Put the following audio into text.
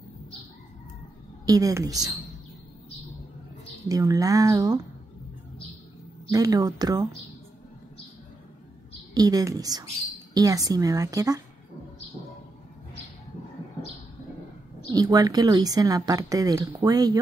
Y deslizo. De un lado, del otro y deslizo. Y así me va a quedar. Igual que lo hice en la parte del cuello.